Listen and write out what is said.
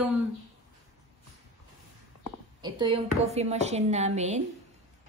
Ito yung coffee machine namin.